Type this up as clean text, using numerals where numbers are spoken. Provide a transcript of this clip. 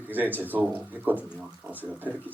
굉장히 죄송했거든요. 제가 폐를.